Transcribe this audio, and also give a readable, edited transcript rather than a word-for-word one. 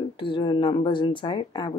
To the numbers inside, I would